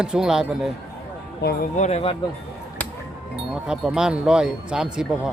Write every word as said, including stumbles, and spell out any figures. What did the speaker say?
สูงหลายปานใด ผมบ่ได้วัดเบิ่ง อ๋อครับประมาณร้อยสามสิบพอ